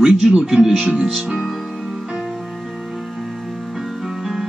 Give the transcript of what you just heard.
Regional conditions.